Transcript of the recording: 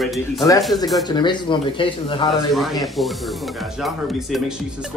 Unless it's a good to the on vacations and holiday, we can't pull through. Come on, guys. Y'all heard what he said. Make sure you subscribe.